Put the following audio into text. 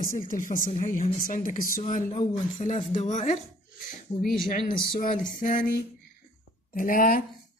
أسئلة الفصل هيها بس عندك السؤال الأول 3 دوائر، وبيجي عندنا السؤال الثاني 3.